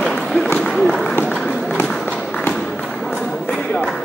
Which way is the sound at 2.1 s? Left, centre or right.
Left.